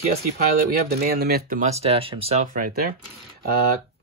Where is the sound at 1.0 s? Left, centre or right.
Right.